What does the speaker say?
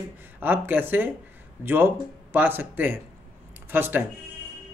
आप कैसे जॉब पा सकते हैं फर्स्ट टाइम।